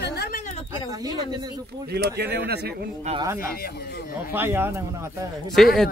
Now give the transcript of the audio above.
Norma no lo quiere usted, a mí sí. Y lo tiene a Ana. No falla Ana en una batalla de Sí,